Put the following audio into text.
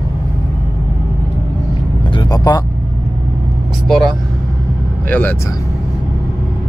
Także papa, stora, a ja lecę.